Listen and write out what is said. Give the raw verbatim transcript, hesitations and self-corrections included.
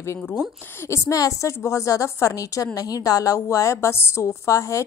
Living room. इसमें as such बहुत ज़्यादा फर्नीचर नहीं डाला हुआ है, बस सोफ़ा है।